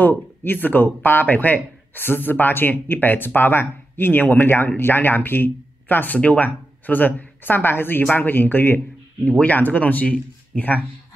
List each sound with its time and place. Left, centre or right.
0.0 s speech: left